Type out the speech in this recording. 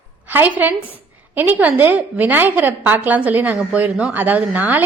Hi friends, இன்னைக்கு வந்து விநாயகரை பார்க்கலாம்னு சொல்லி நாங்கள் போயிருந்தோம். அதாவது நாளைக்கு.